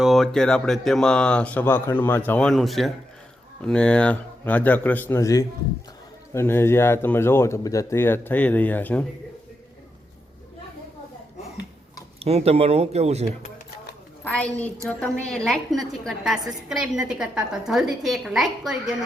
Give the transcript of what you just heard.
તો અત્યારે આપણે તેમાં સભાખંડમાં જવાનું છે અને રાધા કૃષ્ણજી અને જે આ તમે જુઓ તો બધા તૈયાર થઈ રહ્યા છે. હું તમારું શું કેવું છે? કાંઈ નહીં, જો તમે લાઈક નથી કરતા, સબસ્ક્રાઈબ નથી કરતા, તો જલ્દીથી એક લાઈક કરી દો.